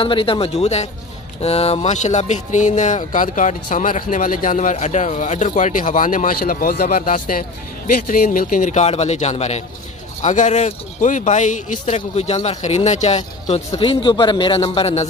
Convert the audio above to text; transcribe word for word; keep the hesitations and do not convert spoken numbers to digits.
जानवर इधर मौजूद हैं। माशाल्लाह बेहतरीन कद काठ सामान रखने वाले जानवर, अडर अडर क्वालिटी हवाने माशाल्लाह बहुत ज़बरदस्त हैं, बेहतरीन मिल्किंग रिकॉर्ड वाले जानवर हैं। अगर कोई भाई इस तरह का कोई जानवर ख़रीदना चाहे तो स्क्रीन के ऊपर मेरा नंबर नज़र।